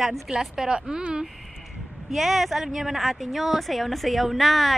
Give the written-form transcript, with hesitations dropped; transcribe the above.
Dance class, pero yes, alam niyo naman ang ate nyo, sayaw na sayaw na.